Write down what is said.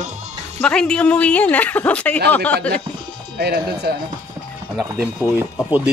Baka hindi umuwi yan ah. Sa'yo. Lumipad na. Ay, nandun sa ano. Anak din po ito. Apo din.